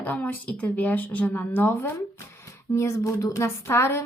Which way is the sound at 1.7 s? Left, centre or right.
Left.